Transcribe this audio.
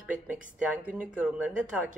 Etmek isteyen günlük yorumlarını da takip.